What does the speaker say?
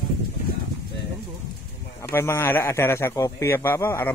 Apa emang ada rasa kopi apa-apa?